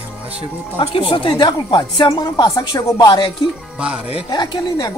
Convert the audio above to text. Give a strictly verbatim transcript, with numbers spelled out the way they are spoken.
Lá chegou o tal Aqui, pra você ter ideia, compadre. Semana passada que chegou o baré aqui. Baré? É aquele negócio.